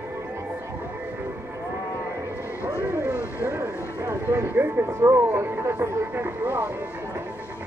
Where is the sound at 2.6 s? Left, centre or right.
Right.